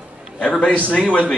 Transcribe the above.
Everybody sing with me.